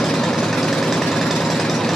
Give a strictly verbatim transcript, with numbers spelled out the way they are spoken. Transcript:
(no speech)